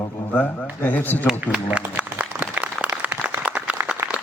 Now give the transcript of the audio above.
Okulda ve hepsi çok duygulandı.